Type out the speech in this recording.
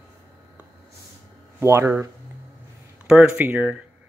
Water bird feeder.